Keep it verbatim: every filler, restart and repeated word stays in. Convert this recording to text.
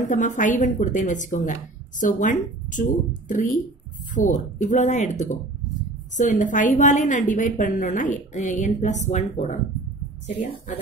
Comma ஃபைவ்னு கொடுத்தேன்னு வச்சுக்கோங்க. So one two three four இவ்வளோ தான் எடுத்துக்கும். ஸோ இந்த ஃபைவாலே நான் டிவைட் பண்ணணும்னா n plus one போடணும். சரியா? அதான்.